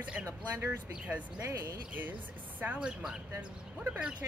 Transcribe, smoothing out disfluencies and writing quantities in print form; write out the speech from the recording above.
And the blenders, because May is salad month, and what a better chance.